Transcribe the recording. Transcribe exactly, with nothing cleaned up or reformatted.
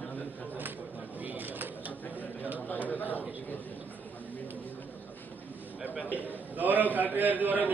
గౌరవ కలెక్టర్ గారి ద్వారా.